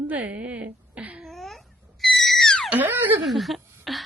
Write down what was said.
돼.